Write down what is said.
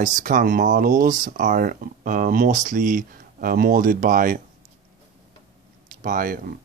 Skunk models are mostly molded by